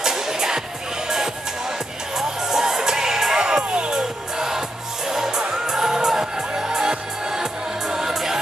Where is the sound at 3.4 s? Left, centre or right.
Right.